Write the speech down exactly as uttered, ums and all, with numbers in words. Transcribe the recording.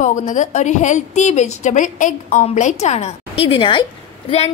പോകുന്നത് ഒരു healthy vegetable egg ഓംപ്ലേറ്റ് ആണ്. ഇതിനായി രണ്ട്.